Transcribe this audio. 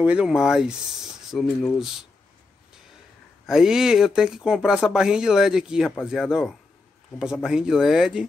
Ele o mais luminoso. Aí eu tenho que comprar essa barrinha de LED aqui, rapaziada, ó. Comprar essa barrinha de LED.